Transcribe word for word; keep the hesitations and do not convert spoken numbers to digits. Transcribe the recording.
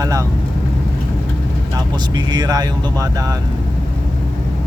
Lang. Tapos bihira yung dumadaan.